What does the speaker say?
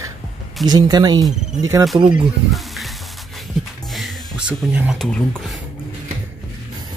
Gising ka na eh. Hindi ka na tulog. Gusto pa niya matulog.